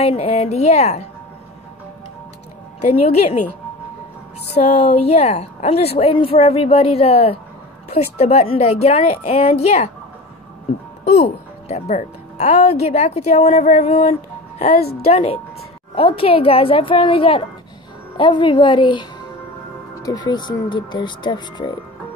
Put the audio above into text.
And yeah, then you'll get me. So yeah, I'm just waiting for everybody to push the button to get on it, and yeah. Ooh, that burp. I'll get back with y'all whenever everyone has done it. Okay guys, I finally got everybody to freaking get their stuff straight.